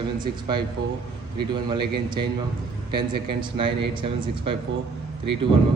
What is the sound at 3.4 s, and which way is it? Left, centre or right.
A man's voice, centre.